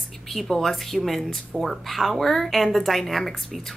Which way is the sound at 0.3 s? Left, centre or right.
Centre.